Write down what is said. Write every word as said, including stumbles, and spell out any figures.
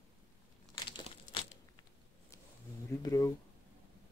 Rubro.